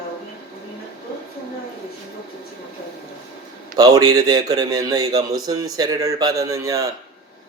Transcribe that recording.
우리는 또 성령의 계심도 듣지 못하니라. 바울이 이르되 그러면 너희가 무슨 세례를 받았느냐?